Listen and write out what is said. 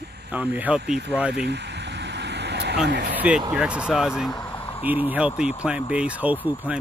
You're healthy, thriving, you're fit, you're exercising, eating healthy, plant-based, whole food, plant.